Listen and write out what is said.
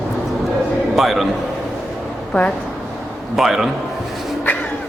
Байрон. Поэт. Байрон.